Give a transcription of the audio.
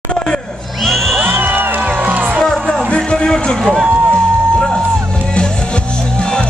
Спарта Віктор Юрченко. Раз.